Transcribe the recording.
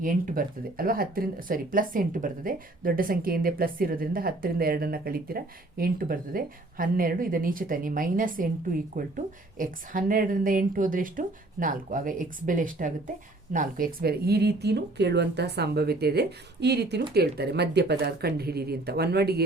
8 ಬರ್ತದೆ ಅಲ್ವಾ? 10ರಿಂದ, ಸಾರಿ, ಪ್ಲಸ್ 8 ಬರ್ತದೆ. ದೊಡ್ಡ ಸಂಖ್ಯೆಯಿಂದ ಪ್ಲಸ್ ಇರೋದ್ರಿಂದ 10ರಿಂದ 2ನ್ನು ಕಳೀತೀರಾ, 8 ಬರ್ತದೆ. 12 ಇದನ್ನು ಈಚೆ ತನ್ನಿ, -8 equal to X. 12ರಿಂದ 8 ಹೋದರೆ ಎಷ್ಟು? 4. ಆಗ ಎಕ್ಸ್ ಬೆಲೆ ಎಷ್ಟಾಗುತ್ತೆ? 4. ಎಕ್ಸ್ ಬೆಲೆ. ಈ ರೀತಿನೂ ಕೇಳುವಂತಹ ಸಂಭಾವ್ಯತೆ ಇದೆ. ಈ ರೀತಿನೂ ಕೇಳ್ತಾರೆ, ಮಧ್ಯಪದ ಕಂಡುಹಿಡೀರಿ ಅಂತ. ಒನ್ ವರ್ಡಿಗೆ.